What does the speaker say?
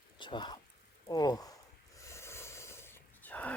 자, 오. 자,